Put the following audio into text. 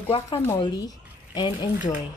Guacamole and enjoy.